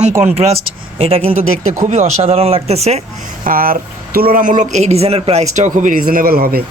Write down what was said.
Contrast, এটা কিন্তু দেখতে খুবই অসাধারণ লাগতেছে। আর তুলনামূলক এই ডিজাইনের প্রাইসটাও খুবই রিজনেবল হবে।